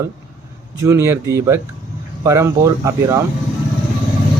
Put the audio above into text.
Junior Deepak, Parambol Abram.